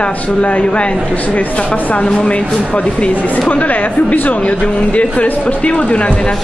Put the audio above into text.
Sulla Juventus che sta passando un momento un po' di crisi, secondo lei ha più bisogno di un direttore sportivo o di un allenatore?